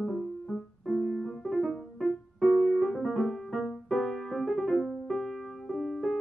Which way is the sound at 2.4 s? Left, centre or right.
Left.